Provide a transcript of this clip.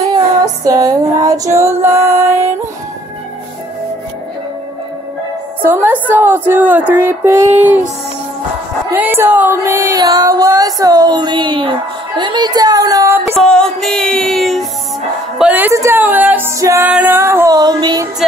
I your line. Sold my soul to a three-piece. They told me I was holy. Let me down on both knees. But it's the devil that's trying to hold me down.